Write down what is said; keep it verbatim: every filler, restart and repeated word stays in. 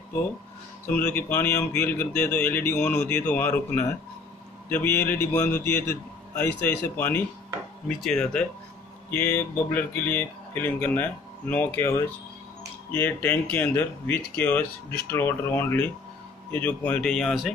तो समझो कि पानी हम फील करते हैं तो एलईडी ऑन होती है तो वहाँ रुकना है। जब ये एलईडी बंद होती है तो आहिस्ता आहिस्ता पानी नीचे जाता है। ये बबलर के लिए फिलिंग करना है, नो के ओ एच। ये टैंक के अंदर with K O H distil water only, ये जो पॉइंट है यहाँ से।